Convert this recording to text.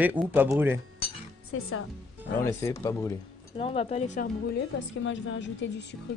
Ou pas brûler. C'est ça. Là, on les fait pas brûler. Là, on va pas les faire brûler parce que moi, je vais rajouter du sucre.